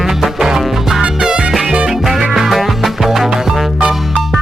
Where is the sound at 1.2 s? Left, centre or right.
Right.